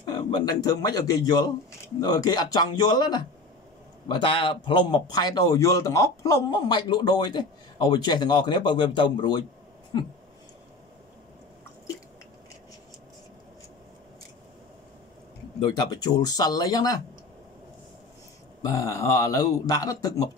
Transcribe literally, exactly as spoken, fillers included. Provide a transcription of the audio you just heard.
មិនដឹងធ្វើម៉េចឲ្យគេយល់ គេអត់ចង់យល់ណា។ បើតាផ្លុំមួយផែត អូយល់ទាំងអស់ ផ្លុំមកមិនបាច់លក់ដូរទេ អូវាចេះទាំងអស់គ្នា បើវាទៅមិនរួច។ ដូចតែបញ្ចូលសិលអីចឹងណា។ បាទ ឥឡូវដាក់ទៅទឹកមក។